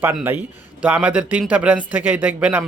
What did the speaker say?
পান নাই। তো আমাদের তিনটা ব্রাঞ্চ থেকেই দেখবেন।